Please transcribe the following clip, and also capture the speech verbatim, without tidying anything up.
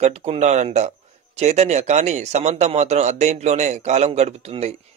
కట్టుకున్నాడంట చైతన్య. కానీ సమంత మాత్రం అద్దె ఇంట్లోనే కాలం గడుపుతుంది.